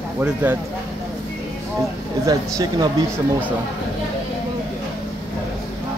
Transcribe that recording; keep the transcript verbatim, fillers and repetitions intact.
What is that? Is, is that chicken or beef samosa?